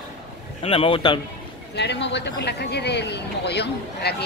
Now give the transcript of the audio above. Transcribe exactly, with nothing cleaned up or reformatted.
Anda, me ha gustado. Claro, hemos vuelto por la calle del Mogollón. Para aquí.